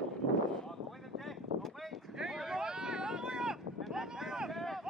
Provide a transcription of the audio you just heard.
Go with him, Jay. Go away. All the way up! All the way up!